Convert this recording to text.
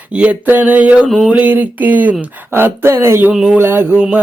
எத்தனையோ நூல் இருக்கு, அத்தனையும் நூலாகுமா?